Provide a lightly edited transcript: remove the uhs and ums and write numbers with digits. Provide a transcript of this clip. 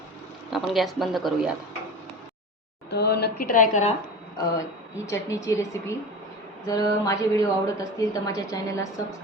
तर आपण गॅस बंद करूयात. तर नक्की ट्राय करा ही चटणीची रेसिपी. जर माझे व्हिडिओ आवडत असतील तर माझ्या चॅनलला सबस्क्राईब.